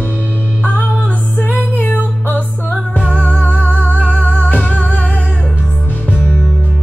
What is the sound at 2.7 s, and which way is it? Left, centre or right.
Music, centre.